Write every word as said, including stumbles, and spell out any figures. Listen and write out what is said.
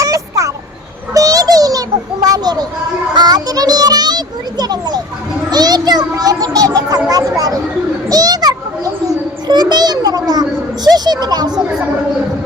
നമസ്കാരം. വേദിയിലെ ബഹുമാന്യരെ, ആദരണീയരായ ഗുരുജനങ്ങളെ, ഏറ്റവും പ്രിയപ്പെട്ട എന്റെ ചങ്ങാതിമാരെ, ഏവർക്കും എന്റെ ഹൃദയം നിറഞ്ഞ ശിശുദിനാശംസകൾ.